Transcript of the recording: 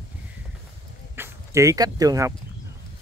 Chỉ cách trường học.